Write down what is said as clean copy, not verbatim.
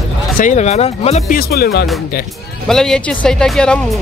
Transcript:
सही लगा ना, मतलब पीसफुल एनवायरनमेंट है। मतलब ये चीज़ सही था कि यार हम।